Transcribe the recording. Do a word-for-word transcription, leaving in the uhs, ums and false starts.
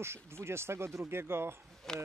Już dwudziestego drugiego.